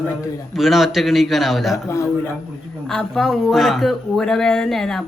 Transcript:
പറ്റൂല. വീണ ഒറ്റക്ക് എണീക്കാനാവൂല. ആവൂല. അപ്പൊ ഊരക്ക് ഊരവേദനയാണ്.